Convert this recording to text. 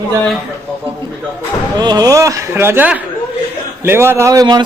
જાય. ઓહો રાજા, લેવા તો આવે માણસ.